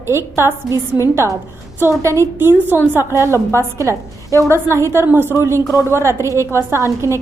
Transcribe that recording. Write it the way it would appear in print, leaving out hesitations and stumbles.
1 तास 20 मिनिटात चोरट्यांनी तीन सोनसाखळ्या लंपास केल्यात. एवढंच नाही तर म्हसरूळ लिंक रोडवर रात्री 1 वाजता आणखीन एक.